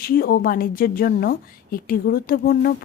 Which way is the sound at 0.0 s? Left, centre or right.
Left.